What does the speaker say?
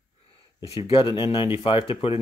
If you've got an N95 to put in